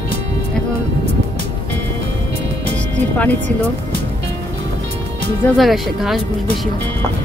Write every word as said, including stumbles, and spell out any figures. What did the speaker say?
এখন বৃষ্টির পানি ছিল, ভিজা জায়গায় ঘাস ঘুষ বেশি হয়।